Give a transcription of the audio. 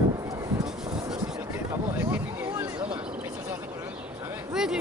Es que, vamos, es que ni broma. Esto se hace por algo, ¿sabes?